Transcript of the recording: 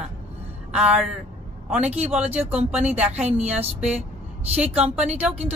আর অনেকেই বলে যে কোম্পানি দেখায় নিয়ে আসবে, সেই কোম্পানিটাও কিন্তু।